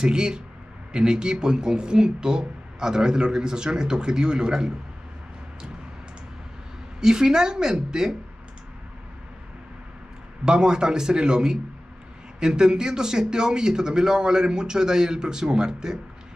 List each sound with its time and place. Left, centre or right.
0.0 s speech: centre
7.0 s a man's voice: centre
10.4 s a man's voice: right